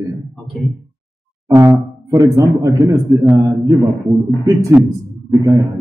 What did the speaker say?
Okay. For example, against Liverpool, big teams, the guy.